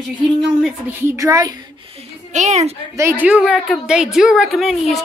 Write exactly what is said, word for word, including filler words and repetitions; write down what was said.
Your heating element for the HeatDry, and they do rec- they do recommend you use.